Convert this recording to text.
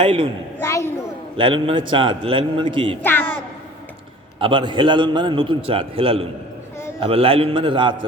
লাইলুন, লাইলুন মানে চাঁদ। লাইলুন মানে কি? আবার হেলালুন মানে নতুন চাঁদ, হেলালুন। আবার লাইলুন মানে রাত।